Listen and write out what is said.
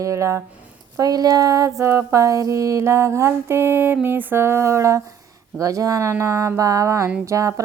पहिल्याच पायरीला घालते मी सडा. गजानना बाबांच्या.